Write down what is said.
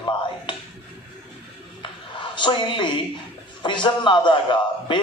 Light. So ಇಲ್ಲಿ fission ಆದಾಗ.